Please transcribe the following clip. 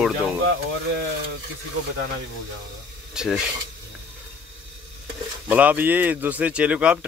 छोड़ दूंगा। और किसी को बताना भी भूल जाऊंगा। ठीक। मतलब अब ये दूसरे चेले को आप।